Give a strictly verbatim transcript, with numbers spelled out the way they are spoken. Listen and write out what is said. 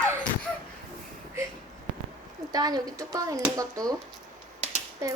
일단 여기 뚜껑 있는 것도.